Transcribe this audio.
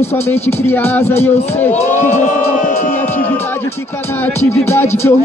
Somente cria asa e eu sei que você não tem criatividade, fica na atividade que eu.